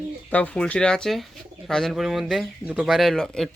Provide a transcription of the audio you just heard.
তাও ফুলশিরা আছে রাজনপুরের মধ্যে, দুটো পায়রা।